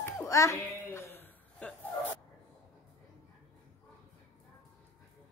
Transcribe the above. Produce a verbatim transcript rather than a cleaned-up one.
Ah.